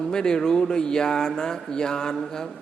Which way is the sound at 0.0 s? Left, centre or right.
Centre.